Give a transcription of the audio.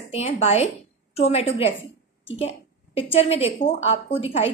सकते हैं bye chromatography. ठीक है, पिक्चर में देखो आपको दिखाई।